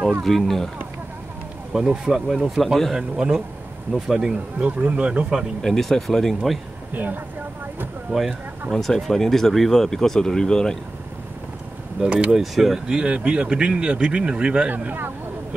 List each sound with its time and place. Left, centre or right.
0.2 s speech: centre
1.7 s speech: centre
3.0 s speech: centre
4.6 s speech: right
5.6 s speech: centre
6.9 s a woman's voice: right
8.1 s speech: centre
8.7 s speech: centre
12.0 s speech: right
12.3 s speech: centre
12.8 s speech: centre
14.7 s speech: right